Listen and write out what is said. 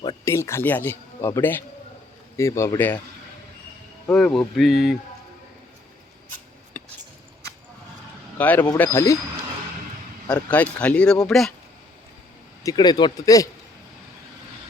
पटेल खाली आले. बाबड्या, ए बाबड्या, होय बब्बी, काय रे बाबड्या खाली? अरे काय खाली रे बाबड्या? तिकडे येत वाटतं ते.